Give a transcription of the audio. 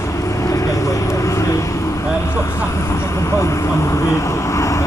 And get away and escape. It's got sacrificial components under the vehicle.